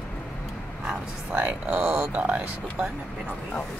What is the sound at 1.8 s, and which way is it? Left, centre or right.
Speech, right.